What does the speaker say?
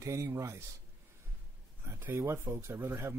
Containing rice. I tell you what, folks, I'd rather have